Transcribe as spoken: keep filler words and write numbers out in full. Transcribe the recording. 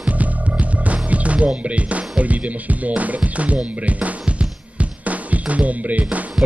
Y su nombre, olvidemos su nombre, y su nombre, y su nombre.